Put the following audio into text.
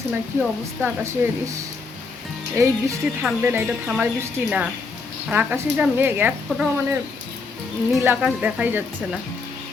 না কি অবস্থা আকাশের, ইস, এই বৃষ্টি থামবে না, এটা থামার বৃষ্টি না। আর আকাশে যা মেঘ, এক ফোঁটাও মানে নীল আকাশ দেখাই যাচ্ছে না।